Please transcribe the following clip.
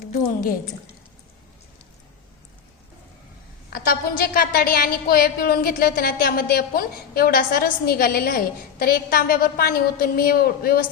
धुवून घ्यायचं. आता आपण जे काताडी आणि कोया पिळून घेतले होते ना, त्यामध्ये आपण एवढासा रस निघालेला आहे. तर एक तांब्यावर पाणी ओतून मी हे व्यवस्थित.